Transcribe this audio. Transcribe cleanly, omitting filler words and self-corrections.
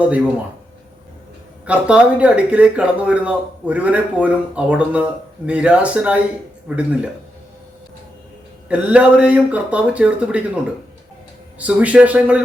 ദൈവമാണ്. കർത്താവിന്റെ അടുക്കിലേക്ക് കടന്നു വരുന്ന ഒരുവനെ പോലും അവിടുന്ന് നിരാശനായി വിടുന്നില്ല. എല്ലാവരെയും കർത്താവ് ചേർത്ത് പിടിക്കുന്നുണ്ട്. സുവിശേഷങ്ങളിൽ.